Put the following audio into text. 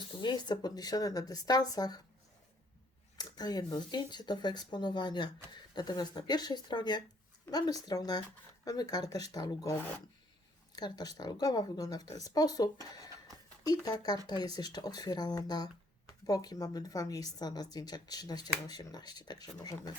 Miejsce podniesione na dystansach na jedno zdjęcie do wyeksponowania. Natomiast na pierwszej stronie mamy kartę sztalugową. Karta sztalugowa wygląda w ten sposób i ta karta jest jeszcze otwierana na boki. Mamy dwa miejsca na zdjęcia 13 na 18, także możemy